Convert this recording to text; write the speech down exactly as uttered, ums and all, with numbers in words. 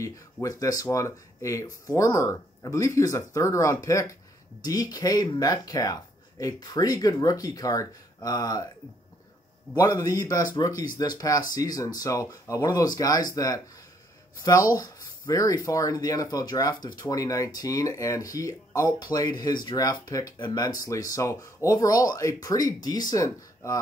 With this one, a former, I believe he was a third round pick, D K Metcalf, a pretty good rookie card. Uh, one of the best rookies this past season. So uh, one of those guys that fell very far into the N F L draft of twenty nineteen, and he outplayed his draft pick immensely. So overall, a pretty decent uh,